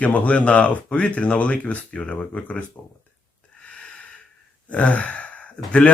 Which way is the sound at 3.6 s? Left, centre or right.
Left.